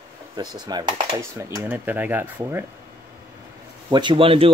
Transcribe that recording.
This is my replacement unit that I got for it. What you want to do